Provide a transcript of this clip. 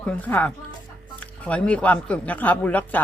คุณค่ะ ขอให้มีความสุขนะคะ บุญรักษา